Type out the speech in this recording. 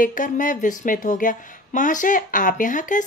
देखकर मैं विस्मित हो गया। महाशय, आप यहाँ कैसे?